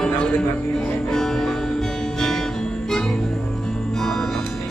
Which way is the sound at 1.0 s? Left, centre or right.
Centre.